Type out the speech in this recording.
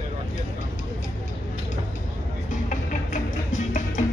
Pero aquí estamos.